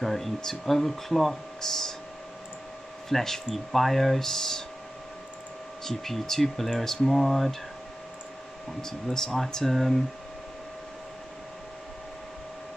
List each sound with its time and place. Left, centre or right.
0.0 s speech: centre
3.1 s speech: centre
5.9 s speech: centre
8.8 s speech: centre